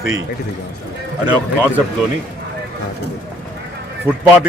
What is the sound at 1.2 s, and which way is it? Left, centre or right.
Speech, centre.